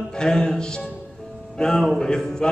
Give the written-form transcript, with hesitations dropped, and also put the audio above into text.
Past. Now if